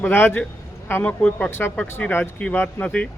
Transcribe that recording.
બધા જ આમાં કોઈ પક્ષાપક્ષી રાજકીય વાત નથી.